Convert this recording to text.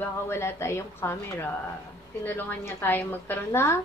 Baka wala tayong camera. Tinulungan niya tayo magkaroon ng